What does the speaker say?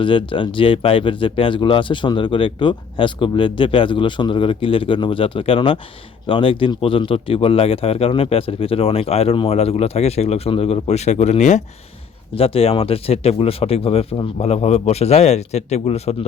যে জিআই পাইপের যে প্যাঁচগুলো আছে সুন্দর করে একটু হ্যাসকো ব্লেড দিয়ে প্যাঁচগুলো সুন্দর করে ক্লিয়ার করে নেবো, যাতে কেননা অনেক দিন পর্যন্ত টিউবওয়েল লাগে থাকার কারণে প্যাঁচের ভিতরে অনেক আয়রন ময়লাগুলো থাকে, সেগুলো সুন্দর করে পরিষ্কার করে নিয়ে যাতে আমাদের সেট টেপগুলো সঠিকভাবে ভালোভাবে বসে যায়। আর সেট টেপগুলো সুন্দর।